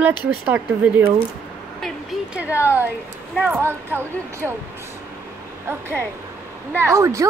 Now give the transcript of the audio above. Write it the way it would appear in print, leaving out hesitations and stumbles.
Let's restart the video. I'm Peter Guy. Now I'll tell you jokes. Okay, now. Oh,